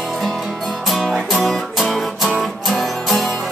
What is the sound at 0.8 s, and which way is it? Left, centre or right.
Music, centre.